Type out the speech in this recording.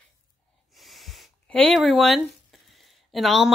Hey everyone, and all